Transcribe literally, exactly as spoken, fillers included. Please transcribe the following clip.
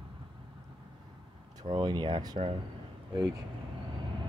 Twirling the axe around. Like.